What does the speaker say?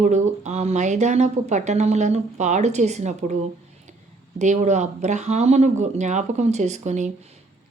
దేవుడు ఆ మైదానపు పట్టణములను పాడు చేసినప్పుడు దేవుడు అబ్రహామును జ్ఞాపకం చేసుకొని.